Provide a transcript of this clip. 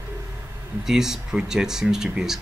This project seems to be a